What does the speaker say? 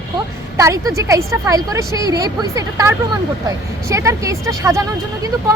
তারই তো যে কেসটা ফাইল করে সেই রেপ হয়েছে এটা তার প্রমাণ করতে হয়। সে তার কেসটা সাজানোর জন্য কিন্তু।